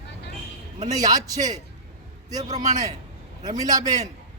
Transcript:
મને યાદ છે તે પ્રમાણે રમીલાબેન.